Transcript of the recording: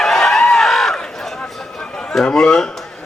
त्यामुळं.